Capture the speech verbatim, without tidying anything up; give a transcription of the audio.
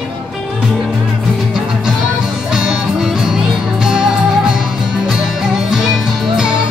(no speech)